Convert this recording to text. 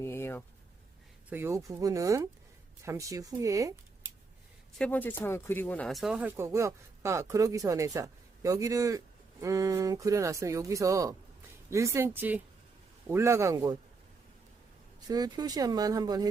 이에요. 그래서 이 부분은 잠시 후에 세 번째 창을 그리고 나서 할 거고요. 아, 그러기 전에 자, 여기를 그려놨으면 여기서 1cm 올라간 곳을 표시 한번.